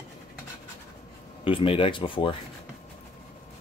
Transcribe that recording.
Who's made eggs before?